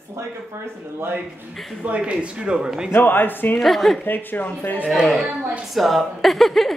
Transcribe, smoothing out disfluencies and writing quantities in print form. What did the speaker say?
Like a person and like, just like, hey, scoot over. It makes No, I've seen her on a picture on Facebook. Hey, what's up?